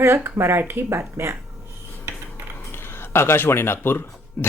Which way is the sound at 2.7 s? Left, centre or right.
Left.